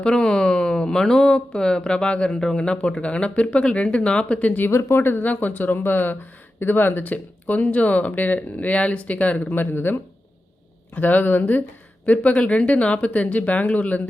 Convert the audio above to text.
அப்புறம் மனோ பிரபாகர்ன்றவங்க என்ன போட்டிருக்காங்கன்னா, பிற்பகல் 2:45 இவர் போட்டது தான் கொஞ்சம் ரொம்ப இதுவாக இருந்துச்சு, கொஞ்சம் அப்படியே ரியாலிஸ்டிக்காக இருக்கிற மாதிரி இருந்தது. அதாவது வந்து பிற்பகல் 2:45 பெங்களூர்லேருந்து.